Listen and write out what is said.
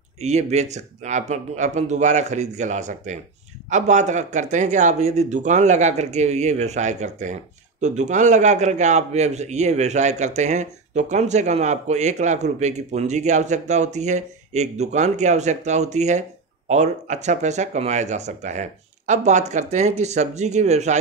ये बेच सकते, अपन दोबारा खरीद के ला सकते हैं। अब बात करते हैं कि आप यदि दुकान लगा करके ये व्यवसाय करते हैं, तो दुकान लगा करके आप ये व्यवसाय करते हैं तो कम से कम आपको 1 लाख रुपए की पूंजी की आवश्यकता होती है, एक दुकान की आवश्यकता होती है और अच्छा पैसा कमाया जा सकता है। अब बात करते हैं कि सब्जी के व्यवसाय।